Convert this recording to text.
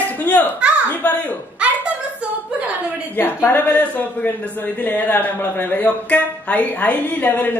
കുഞ്ഞു, നീ പറയൂ. അടുത്ത സോപ്പുകളാണ് ഇവിടെ. പല പല സോപ്പുകളുണ്ട്. സോ ഇതിലേതാണ് നമ്മളെ ഫേവറേറ്റ്? ഒക്കെ ഹൈലി ലെവലുള്ള.